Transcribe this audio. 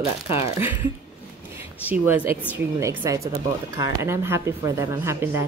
That car. She was extremely excited about the car, and I'm happy for them. I'm happy that